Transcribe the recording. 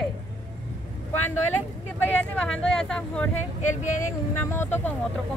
Cuando él viene bajando de San Jorge, él viene en una moto con otro.